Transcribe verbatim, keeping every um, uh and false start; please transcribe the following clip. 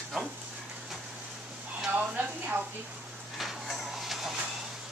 No? No, nothing healthy.